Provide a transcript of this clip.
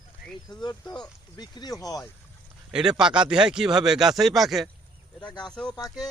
এই খেজুর তো বিক্রি হয়। এটা পাকাতে হয় কিভাবে? গাছেই পাকে? এটা গাছেও পাকে।